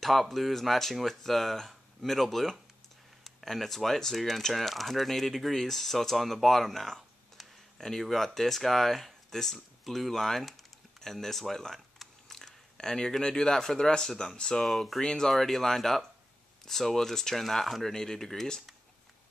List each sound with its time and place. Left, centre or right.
0.0 s speech: centre
12.0 s typing: centre
13.2 s speech: centre
14.7 s speech: centre
15.0 s speech: centre